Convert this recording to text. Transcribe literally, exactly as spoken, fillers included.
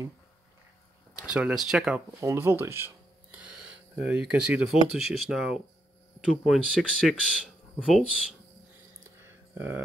So let's check up on the voltage. Uh, you can see the voltage is now two point six six volts. Uh,